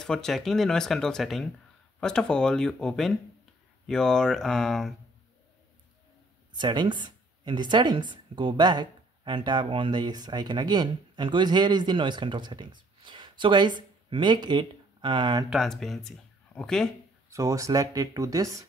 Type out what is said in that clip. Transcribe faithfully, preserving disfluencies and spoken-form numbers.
For checking the noise control setting, first of all you open your uh, settings. In the settings, go back and tap on this icon again, and guys, here is the noise control settings. So guys, make it uh, transparency. Okay, so select it to this.